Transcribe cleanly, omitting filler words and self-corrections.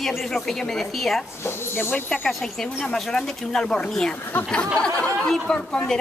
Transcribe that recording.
Liebres lo que yo me decía, de vuelta a casa hice una más grande que una albornía. Y por ponderar.